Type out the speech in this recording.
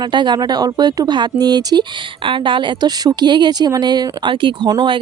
গামলাটা অল্প একটু ভাত নিয়েছি, আর ডাল এত শুকিয়ে গেছে, মানে আর কি ঘন হয়ে।